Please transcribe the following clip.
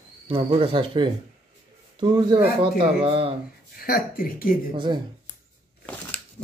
না, বোরকা আসবে তোর যে কথা বা। রাত্রি কে? আছে।